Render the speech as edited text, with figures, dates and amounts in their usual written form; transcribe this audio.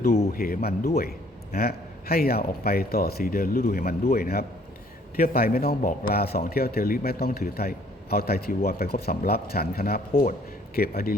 ดูเหมันด้วยนะฮะให้ยาวออกไปตลอด4 เดือนฤดูเหมันด้วยนะครับ เที่ยวไปไม่ต้องบอกลา2เที่ยวเทลิไม่ต้องถือไตเอาไตจีวรไปครบสำรับฉันคณะโพธเก็บอดิ